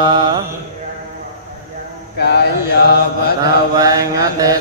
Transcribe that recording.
Kāyo paṭhaviṃ